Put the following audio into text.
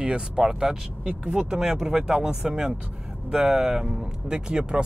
Kia Sportage e que vou também aproveitar o lançamento da Kia Pro.